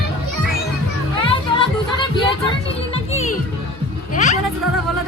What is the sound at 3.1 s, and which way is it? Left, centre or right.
Music, centre.